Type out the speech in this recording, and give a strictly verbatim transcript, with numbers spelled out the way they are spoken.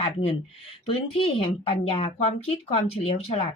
การเงิน พื้นที่แห่งปัญญาความคิดความเฉลียวฉลาด